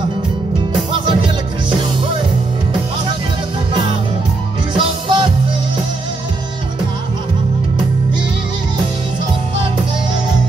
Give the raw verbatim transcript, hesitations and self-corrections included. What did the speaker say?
Ma sono cresciuto, ma sono tornato, io sono per te, io sono per te.